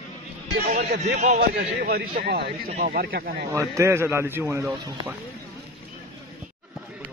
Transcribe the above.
دیخوا ورکه، دیخوا ورکه، دیخوا، ریشتو خوا، ریشتو خوا، ورکه کنه. وا تیز لالچی ہونے دو سو۔